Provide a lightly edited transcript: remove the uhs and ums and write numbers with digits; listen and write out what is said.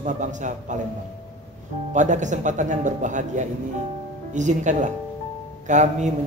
Bangsa Palembang. Pada kesempatan yang berbahagia ini, izinkanlah kami.